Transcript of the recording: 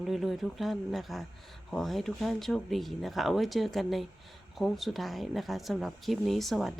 รวยๆทุกท่านนะคะ ขอให้ทุกท่านโชคดีนะคะ เอาไว้เจอกันในโค้งสุดท้ายนะคะสำหรับคลิปนี้สวัสดี